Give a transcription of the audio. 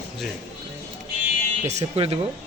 জি। Save করে দেবো।